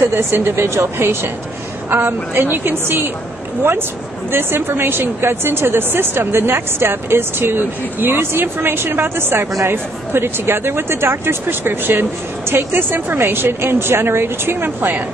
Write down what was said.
To this individual patient. And you can see once this information gets into the system, the next step is to use the information about the CyberKnife, put it together with the doctor's prescription, take this information and generate a treatment plan.